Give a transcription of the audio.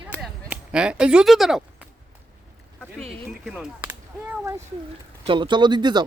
হ্যাঁ, এই জুজু দাঁড়াও, চলো চলো দিক দিয়ে যাও।